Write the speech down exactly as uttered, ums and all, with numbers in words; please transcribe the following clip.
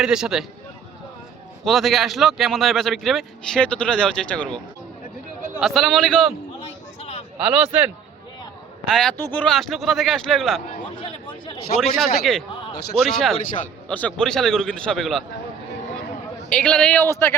ব্যাপারীদের সাথে কোথা থেকে আসলো, কেমন দামে বেচা বিক্রি হবে সেই তথ্যটা দেওয়ার চেষ্টা করব। আসসালামু আলাইকুম, ভালো আছেন? আর এত গরু আসলো কোথা থেকে আসলো এগুলা? বরিশাল থেকে। বরিশাল। বরিশাল। দর্শক, বরিশালের গরু কিন্তু সব এগুলা। এগুলার এই অবস্থা।